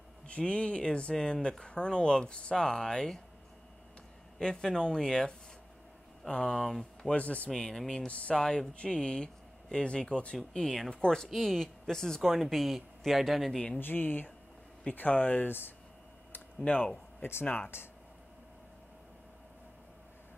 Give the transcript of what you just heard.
G is in the kernel of psi if and only if, what does this mean? It means psi of G is equal to E. And of course E, this is going to be the identity in G because, no, it's not.